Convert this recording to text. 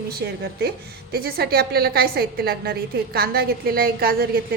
मी share करते. त्याच्यासाठी आपल्याला काय साहित्य लागणार आहे? इथे कांदा घेतलेला आहे, गाजर घेतलेला.